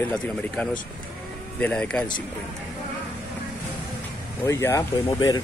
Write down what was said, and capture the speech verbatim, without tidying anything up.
Latinoamericanos de la década del cincuenta. Hoy ya podemos ver.